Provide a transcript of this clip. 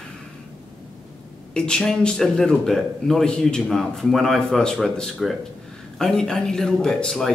It changed a little bit, not a huge amount, from when I first read the script. Only little bits.